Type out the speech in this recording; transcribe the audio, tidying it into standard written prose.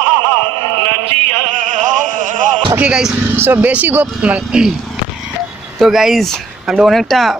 Okay guys, so বেশি গপ মানে, তো গাইজ, আমরা অনেকটা।